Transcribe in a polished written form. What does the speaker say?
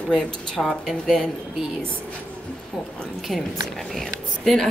Ribbed top, and then these, hold on, you can't even see my pants. Then I